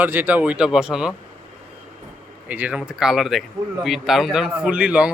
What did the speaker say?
যেটা ওইটা বসানো। এই যেটার মধ্যে কালার দেখেন, খুবই দারুণ দারুণ, ফুললি লং।